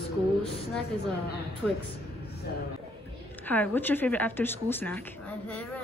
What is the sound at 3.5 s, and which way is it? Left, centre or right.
Speech, centre.